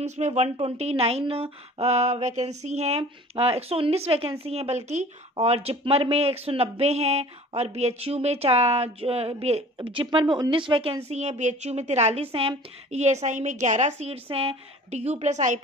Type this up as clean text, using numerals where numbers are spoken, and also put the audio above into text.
में 129 वैकेंसी हैं, 119 वैकेंसी हैं बल्कि, और जिपमर में 190 हैं और बीएचयू में जिपमर में 19 वैकेंसी हैं, बीएचयू में 43 हैं, ईएसआई में 11 सीट्स हैं, DU plus.